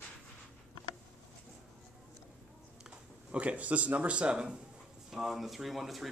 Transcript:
Okay, so this is number 7 on the 3-1 to 3.